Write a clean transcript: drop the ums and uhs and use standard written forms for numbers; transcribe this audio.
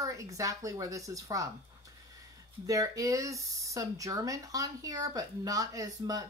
Exactly where this is from. There is some German on here, but not as much.